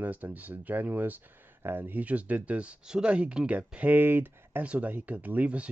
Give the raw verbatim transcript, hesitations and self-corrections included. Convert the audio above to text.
And disingenuous, and he just did this so that he can get paid and so that he could leave a